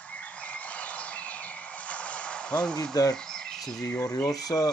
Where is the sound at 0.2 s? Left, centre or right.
Left; by 3.5 s centre.